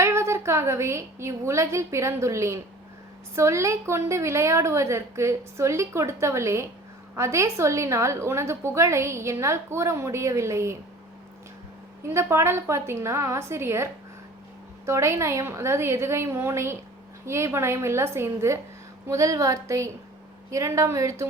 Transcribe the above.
புகழ்வதற்காகவே இவ்வுலகில் பிறந்துள்ளேன். சொல்லை கொண்டு விளையாடுவதற்கு சொல்லிக் கொடுத்தவளே, அதே சொல்லினால் உனது புகழை என்னால் கூற முடியவில்லையே. இந்த பாடலை பார்த்தீங்கன்னா ஆசிரியர் தொடைநயம், அதாவது எதுகை மோனை இயைபு நயம் எல்லாம் சேர்ந்து முதல் வார்த்தை, இரண்டாம் எழுத்து.